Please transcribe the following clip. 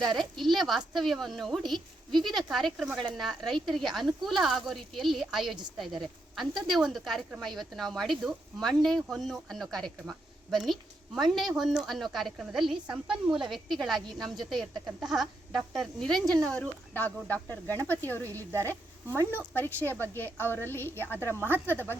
ಇಲ್ಲೇ ವಾಸ್ತವ್ಯವನ್ನು ಹೂಡಿ ವಿವಿಧ ಕಾರ್ಯಕ್ರಮಗಳನ್ನ ರೈತರಿಗೆ ಅನುಕೂಲ ಆಗೋ ರೀತಿಯಲ್ಲಿ ಆಯೋಜಿಸ್ತಾ ಇದ್ದಾರೆ. ಅಂಥದ್ದೇ ಒಂದು ಕಾರ್ಯಕ್ರಮ ಇವತ್ತು ನಾವು ಮಾಡಿದ್ದು ಮಣ್ಣೆ ಹೊನ್ನು ಅನ್ನೋ ಕಾರ್ಯಕ್ರಮ. ಬನ್ನಿ, ಮಣ್ಣೆ ಹೊನ್ನು ಅನ್ನೋ ಕಾರ್ಯಕ್ರಮದಲ್ಲಿ ಸಂಪನ್ಮೂಲ ವ್ಯಕ್ತಿಗಳಾಗಿ ನಮ್ಮ ಜೊತೆ ಇರ್ತಕ್ಕಂತಹ ಡಾಕ್ಟರ್ ನಿರಂಜನ್ ಅವರು ಹಾಗೂ ಡಾಕ್ಟರ್ ಗಣಪತಿ ಅವರು ಇಲ್ಲಿದ್ದಾರೆ. ಮಣ್ಣು ಪರೀಕ್ಷೆಯ ಬಗ್ಗೆ, ಅವರಲ್ಲಿ ಅದರ ಮಹತ್ವದ ಬಗ್ಗೆ.